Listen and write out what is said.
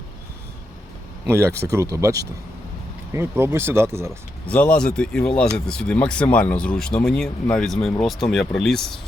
Ну як все круто, бачите? Ну і пробуй сідати зараз. Залазити і вилазити сюди максимально зручно мені, навіть з моїм ростом я проліз.